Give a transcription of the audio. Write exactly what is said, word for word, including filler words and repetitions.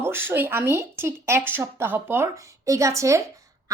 অবশ্যই আমি ঠিক এক সপ্তাহ পর এই গাছের।